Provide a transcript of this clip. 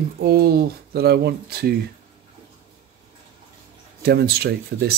All that I want to demonstrate for this